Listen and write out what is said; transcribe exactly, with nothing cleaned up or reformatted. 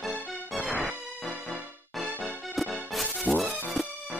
(no speech)